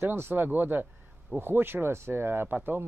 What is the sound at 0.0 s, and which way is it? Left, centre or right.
Speech, right.